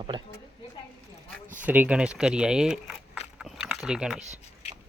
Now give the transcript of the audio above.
આપણે શ્રી ગણેશ કરીએ, એ શ્રી ગણેશ.